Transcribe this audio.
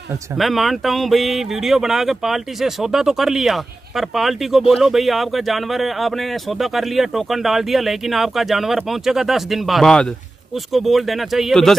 मैं मानता हूँ भाई वीडियो बना के पार्टी से सौदा तो कर लिया, पर पार्टी को बोलो भाई आपका जानवर आपने सौदा कर लिया, टोकन डाल दिया, लेकिन आपका जानवर पहुंचेगा 10 दिन बाद। उसको बोल देना चाहिए। तो 10।